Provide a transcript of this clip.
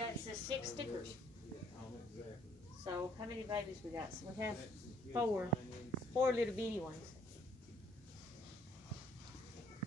It says 6 stickers. So how many babies we got? So we have four little bitty ones.